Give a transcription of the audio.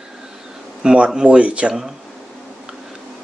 មាត់មួយអញ្ចឹង។